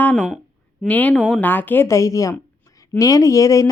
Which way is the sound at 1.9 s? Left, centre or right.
Left.